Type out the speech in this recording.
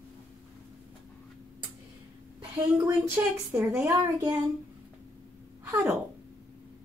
Penguin chicks, there they are again. Huddle.